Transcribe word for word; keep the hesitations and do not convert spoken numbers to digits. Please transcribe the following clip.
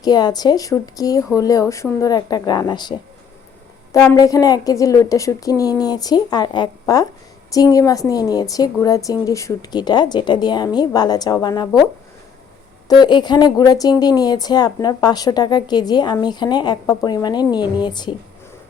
আছে, শুটকি হলেও সুন্দর একটা গ্রান আসে। তো আমরা এখানে এক কেজি লইট্টা শুটকি নিয়ে নিয়েছি আর এক পা চিংড়ি মাছ নিয়ে নিয়েছি, গুঁড়া চিংড়ি শুটকিটা, যেটা দিয়ে আমি বালাচাও বানাবো। তো এখানে গুঁড়া চিংড়ি নিয়েছে আপনার পাঁচশো টাকা কেজি, আমি এখানে এক পা পরিমাণে নিয়ে নিয়েছি।